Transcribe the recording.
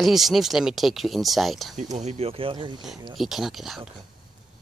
He sniffs, let me take you inside. Will he be okay out here? He can't get out. He cannot get out. Okay.